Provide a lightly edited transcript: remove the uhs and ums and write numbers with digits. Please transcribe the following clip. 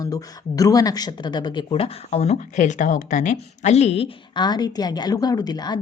ಒಂದು ಧ್ರುವ ನಕ್ಷತ್ರದ ಬಗ್ಗೆ ಕೂಡ ಅವನು ಹೇಳ್ತಾ ಹೋಗ್ತಾನೆ. ಅಲ್ಲಿ ಆ ರೀತಿಯಾಗಿ ಅಲುಗಾಡುವುದಿಲ್ಲ.